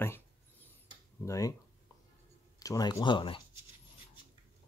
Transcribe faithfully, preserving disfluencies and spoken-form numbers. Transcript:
Đây. Đấy. Chỗ này cũng hở này.